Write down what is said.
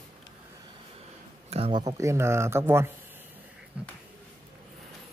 Càng và cóc yên là carbon.